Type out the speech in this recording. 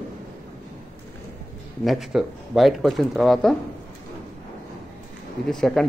Next బయటకు వచ్చిన తర్వాత ఇది సెకండ్.